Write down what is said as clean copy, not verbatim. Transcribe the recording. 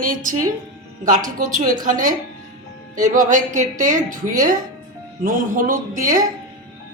নিয়েছি গাঠি কচু, এখানে এভাবে কেটে ধুয়ে নুন হলুদ দিয়ে।